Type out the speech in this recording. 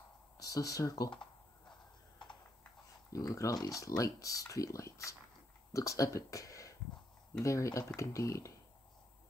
It's a circle. You look at all these lights, street lights. Looks epic. Very epic indeed.